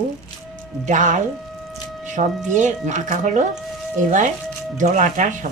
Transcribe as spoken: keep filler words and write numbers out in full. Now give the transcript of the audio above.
ডাল সব দিয়ে মাখা হলো। এবার দলাটা সব।